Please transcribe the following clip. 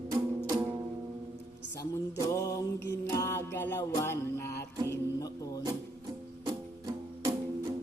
Sa mundong ginagalawan natin noon.